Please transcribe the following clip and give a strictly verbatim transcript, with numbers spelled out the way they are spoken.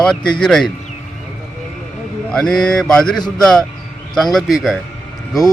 भावात तेजी राहील आणि बाजरीसुद्धा चांगलं पीक आहे. गहू.